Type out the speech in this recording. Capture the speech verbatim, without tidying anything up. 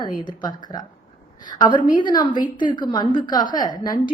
அதை எதிர்பார்க்கிறார். அவர் மீது நாம் வைத்திருக்கும் அன்புக்காக நன்றி.